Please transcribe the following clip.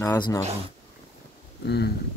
Nasenaffe.